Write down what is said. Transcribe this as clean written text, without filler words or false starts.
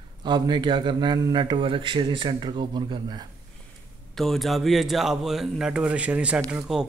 आपने क्या करना है, network sharing centre को ओपन करना है। तो जब भी आप network sharing centre को।